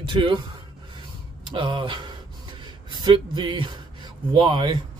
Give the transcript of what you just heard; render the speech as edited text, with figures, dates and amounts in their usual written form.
To fit the Y.